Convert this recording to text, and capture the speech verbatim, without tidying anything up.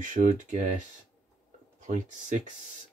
You should get zero point six.